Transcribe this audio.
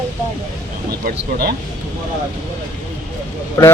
మీరు పట్టించుకోడా?